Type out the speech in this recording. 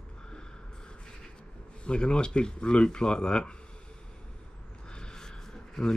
Make a nice big loop like that, and then